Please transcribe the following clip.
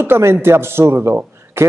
Absolutamente absurdo. Que